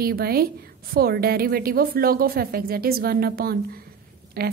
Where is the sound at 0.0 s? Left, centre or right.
Right.